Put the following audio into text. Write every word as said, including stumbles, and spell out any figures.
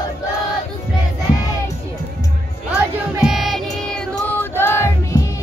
Todos presentes, onde o menino dormiu.